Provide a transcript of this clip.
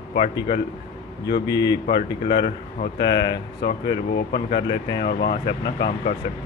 Particle जो भी particular होता है सॉफ्टवेयर वो ओपन कर लेते हैं और वहाँ से अपना काम कर सकते हैं।